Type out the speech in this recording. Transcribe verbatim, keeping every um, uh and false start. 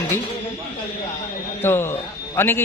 তো অনেকে।